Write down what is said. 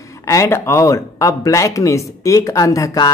And और अ blackness एक अंधकार।